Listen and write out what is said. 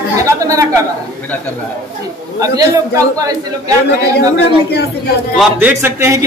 बेटा तो मेरा कर रहा है, बेटा कर रहा है। अब ये लोग का ऊपर ऐसे लोग क्या करें? तो आप देख सकते हैं कि।